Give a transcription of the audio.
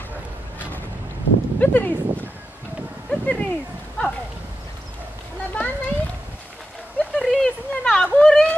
Beatrice. Beatrice. Oh. Ala manai. Beatrice, inye nakurin.